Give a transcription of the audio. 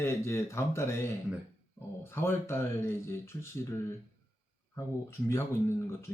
이제 다음 달에 네. 4월 달에 이제 출시를 하고 준비하고 있는 것 중에.